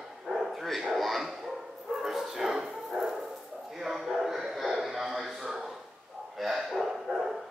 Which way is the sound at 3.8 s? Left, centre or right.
Centre.